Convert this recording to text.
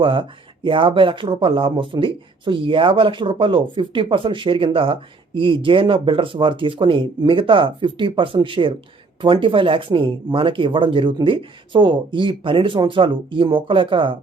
50 లక్షల రూపాయల లాభం వస్తుంది. సో ఈ 50 లక్షల రూపాయలు 50% షేర్ కింద ఈ జేఎన్ఎఫ్ బిల్డర్స్ వారు తీసుకొని మిగతా 50% షేర్ 25 ల్యాక్స్ని మనకి ఇవ్వడం జరుగుతుంది. సో ఈ 12 సంవత్సరాలు ఈ మొక్కల యొక్క